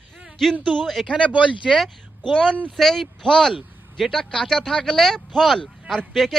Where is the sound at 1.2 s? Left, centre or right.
Right.